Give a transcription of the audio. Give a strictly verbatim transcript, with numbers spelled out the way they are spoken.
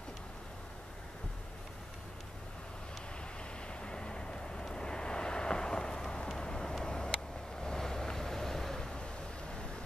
(no speech)